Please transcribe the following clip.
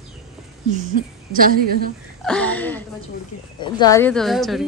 जा रही हो ना? जा रही है तो छोड़ के। जा रही है तो छोड़ के।